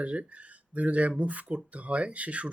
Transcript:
বিভিন্ন জায়গায় মুভ করতে হয়, সে।